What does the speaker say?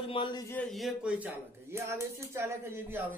मान लीजिए ये कोई चालक है, ये आवेशित चालक है, ये भी आवेशित।